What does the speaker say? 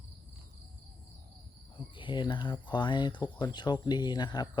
โอเคนะครับ ขอให้ทุกคนโชคดีนะครับ